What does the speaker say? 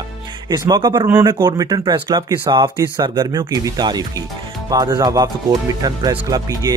इस मौका पर उन्होंने कोट मिठन प्रेस क्लब की सहाफ़ती सरगर्मियों की भी तारीफ की। बाद वफ्द coat Mithan press club PJ।